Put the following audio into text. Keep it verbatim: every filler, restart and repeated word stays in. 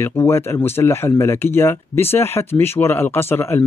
للقوات المسلحة الملكية بساحة مشور القصر.